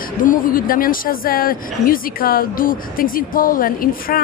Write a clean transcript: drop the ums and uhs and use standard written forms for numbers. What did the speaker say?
Do movie with Damien Chazelle, musical, do things in Poland, in France.